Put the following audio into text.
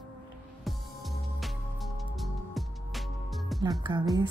La cabeza.